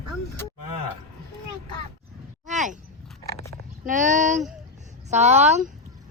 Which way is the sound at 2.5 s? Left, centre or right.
Centre.